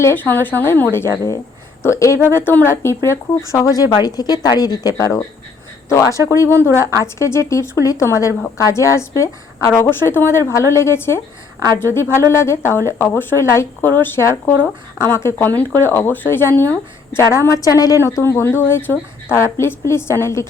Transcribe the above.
সঙ্গে সঙ্গেই মরে যাবে। তো এইভাবে তোমরা পিঁপড়ে খুব সহজে বাড়ি থেকে তাড়িয়ে দিতে পারো। তো আশা করি বন্ধুরা, আজকে যে টিপসগুলি তোমাদের কাজে আসবে আর অবশ্যই তোমাদের ভালো লেগেছে। আর যদি ভালো লাগে তাহলে অবশ্যই লাইক করো, শেয়ার করো, আমাকে কমেন্ট করে অবশ্যই জানিও। যারা আমার চ্যানেলে নতুন বন্ধু হয়েছো তারা প্লিজ প্লিজ চ্যানেলটিকে